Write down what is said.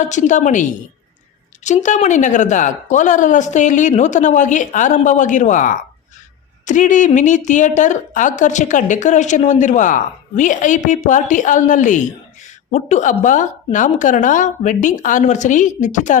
ಚಿಂತಾಮಣಿ. ಚಿಂತಾಮಣಿ ನಗರದ ಕೋಲಾರ ರಸ್ತೆಯಲ್ಲಿ ನೂತನವಾಗಿ ಆರಂಭವಾಗಿರುವ 3D mini theatre, ಆಕರ್ಷಕ ಡೆಕೋರೇಷನ್ ಹೊಂದಿರುವ ವಿಐಪಿ ಪಾರ್ಟಿ ಹಾಲ್ನಲ್ಲಿ ಹುಟ್ಟುಹಬ್ಬ, ನಾಮಕರಣ, ವೆಡ್ಡಿಂಗ್ ಆನಿವರ್ಸರಿ, ನಿಶ್ಚಿತಾರ್ಥ.